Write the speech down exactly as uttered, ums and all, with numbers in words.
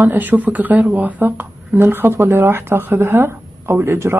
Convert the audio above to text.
أشوفك غير واثق من الخطوة اللي راح تاخذها أو الإجراء.